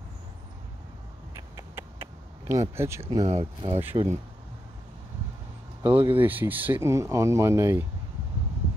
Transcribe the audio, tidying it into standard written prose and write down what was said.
Can I patch it? No, I shouldn't. But look at this, he's sitting on my knee.